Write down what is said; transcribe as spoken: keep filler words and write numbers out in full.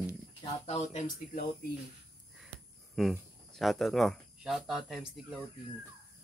Shout out M S T Clothing. Hmm. Shoutout mo. Shout out M S T Clothing.